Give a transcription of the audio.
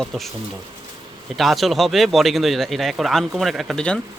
কত সুন্দর। এটা আঁচল হবে, বডি কিন্তু এটা একেবারে আনকমন একটা ডিজাইন।